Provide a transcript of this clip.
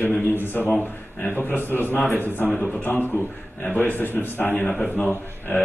Między sobą po prostu rozmawiać od samego początku, bo jesteśmy w stanie na pewno.